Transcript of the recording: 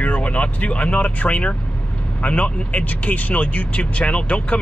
Or what not to do. I'm not a trainer. I'm not an educational YouTube channel. Don't come